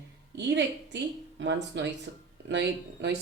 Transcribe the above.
ಈ ವ್ಯಕ್ತಿ ಮನ್ಸು.